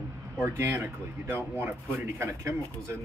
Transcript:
Organically. You don't want to put any kind of chemicals in.